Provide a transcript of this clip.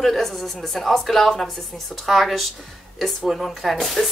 Ist. Es ist ein bisschen ausgelaufen, aber es ist nicht so tragisch. Ist wohl nur ein kleines bisschen.